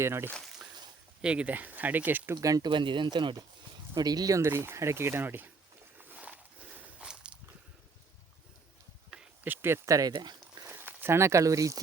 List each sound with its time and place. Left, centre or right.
0.0 s speech: right
1.2 s speech: centre
2.4 s speech: right
2.6 s speech: right
3.9 s speech: right
4.4 s speech: right
6.0 s a sound: centre
9.0 s a sound: centre
9.4 s speech: right
10.1 s a sound: right
10.7 s speech: right